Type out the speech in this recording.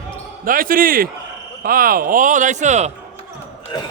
Nice 리! 아, nice.